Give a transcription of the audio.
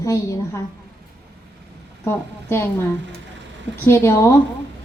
ให้นะคะ ก็แจ้งมา โอเคเดี๋ยว